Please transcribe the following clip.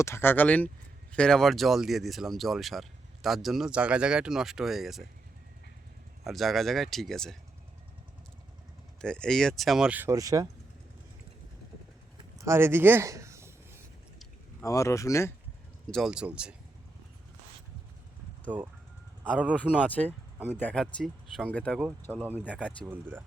থাকাকালীন ফের আবার জল দিয়ে দিয়েছিলাম, জল সার, তার জন্য জায়গায় জায়গায় একটু নষ্ট হয়ে গেছে আর জায়গায় জায়গায় ঠিক আছে। তো এই হচ্ছে আমার সরষা। আর এদিকে আমার রসুনে জল চলছে। তো আরও রসুন আছে, আমি দেখাচ্ছি, সঙ্গে থাকো, চলো আমি দেখাচ্ছি বন্ধুরা।